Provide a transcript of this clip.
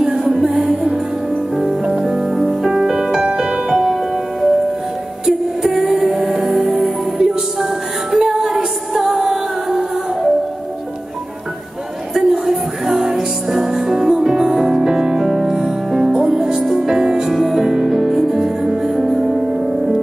Φυλαγμένα. Και τέλειωσα με αριστάλα. Δεν έχω ευχάριστα, μαμά, όλα στον κόσμο είναι γραμμένα.